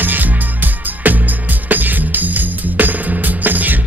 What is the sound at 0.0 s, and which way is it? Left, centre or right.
Music, right.